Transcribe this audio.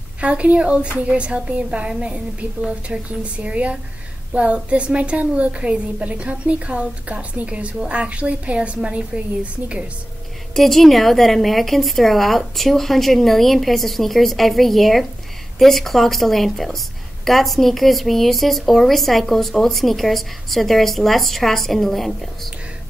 How can your old sneakers help the environment and the people of Turkey and Syria? Well, this might sound a little crazy, but a company called GotSneakers will actually pay us money for used sneakers. Did you know that Americans throw out 200 million pairs of sneakers every year? This clogs the landfills. GotSneakers reuses or recycles old sneakers so there is less trash in the landfills.